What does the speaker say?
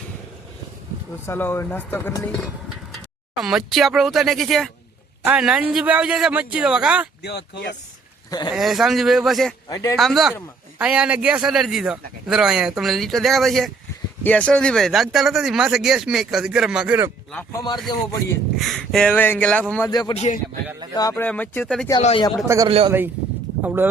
તો ચાલો, હવે નાસ્તો કરી લઈએ. મચ્છી આપણે ઉતારી નાખી છે. આ નાનજીભાઈ આવી જશે મચ્છી જોવા કા? એ સામજીભાઈ ઉભા છે. આમ તો અહીંયા આને ગેસ અડાડી દીધો. જરો, અહીંયા તમને લીટો દેખાતો છે. એ સૌદીભાઈ લાગતા નતા, માથે ગેસ મેં ગરમમાં ગરમ. લાફા માર દેવો પડીએ. એ હવે એમ કે લાફા માર દેવા પડશે. તો આપણે મચ્છી ઉતારી. ચાલો, અહીંયા આપણે તગર લેવા લઈ આપણે.